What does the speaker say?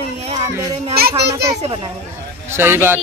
नहीं है, अंधेरे में हम खाना कैसे बनाएंगे? सही बात।